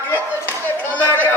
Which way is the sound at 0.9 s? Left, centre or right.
Left.